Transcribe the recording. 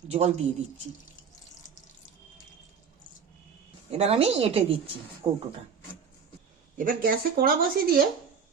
জল দিয়ে দিচ্ছি। এবার আমি এঁটে দিচ্ছি কৌটোটা। এবার গ্যাসে কড়া বসিয়ে দিয়ে।